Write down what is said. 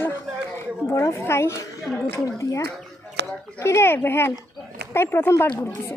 বরফ খাই বোতল দিয়া। কিরে বেহেন, তাই প্রথমবার ভোট দিছে।